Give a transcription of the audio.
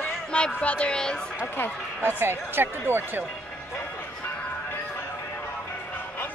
My brother is. Okay. Okay, check the door too.